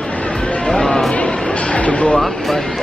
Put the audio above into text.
To go up, but